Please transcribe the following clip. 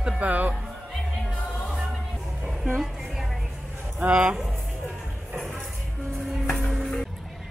The boat.